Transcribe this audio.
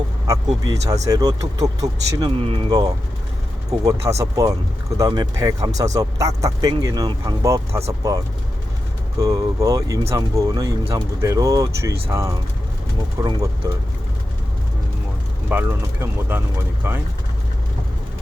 앞굽이 자세로 툭툭툭 치는 거 그거 5번. 그 다음에 배 감싸서 딱딱 당기는 방법 5번. 그거 임산부는 임산부대로 주의사항 뭐 그런 것들. 뭐 말로는 표현 못하는 거니까.